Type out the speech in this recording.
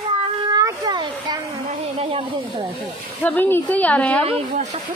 सभी नीचे ही आ रहे हैं अब।